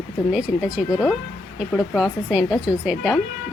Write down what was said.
దొరుకుతుంది చింత చిగురు. ఇప్పుడు ప్రాసెస్ ఏంటో చూసేద్దాం.